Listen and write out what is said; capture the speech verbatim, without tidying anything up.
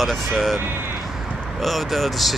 Of um, well, the, the.